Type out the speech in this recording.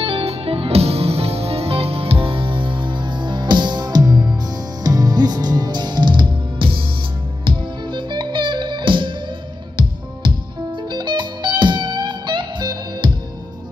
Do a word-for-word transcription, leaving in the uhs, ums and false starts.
Rifki.